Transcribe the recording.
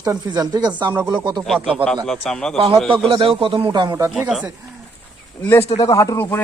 Friesian, ঠিক আছে? চামড়াগুলো কত পাতলা পাতলা, চামড়া, পা হাত পা গুলো দেখো কত মোটা মোটা, ঠিক আছে? লেজটা দেখো হাঁটুর উপরে।